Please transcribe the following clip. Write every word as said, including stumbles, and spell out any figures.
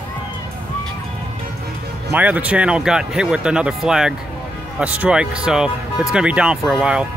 My other channel got hit with another flag, a strike, so it's gonna be down for a while.